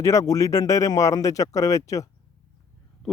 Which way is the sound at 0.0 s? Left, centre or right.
Left.